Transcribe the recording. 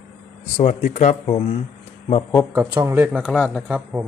สวัสดีครับผมมาพบกับช่องเลขนาคราชนะครับผม